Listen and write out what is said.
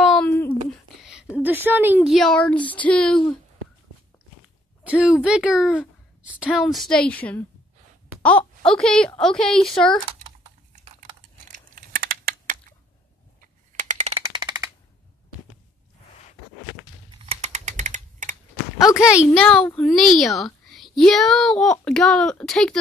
From the shunting yards to Vickerstown Station. Oh, okay, sir. Okay, now, Nia, you gotta take the